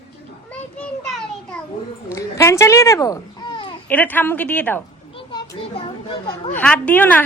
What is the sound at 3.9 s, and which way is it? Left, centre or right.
Speech, centre.